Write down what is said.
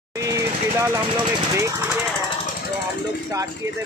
अभी फ़िलहाल हम लोग एक ब्रेक लिए हैं, तो हम लोग स्टार्ट किए थे।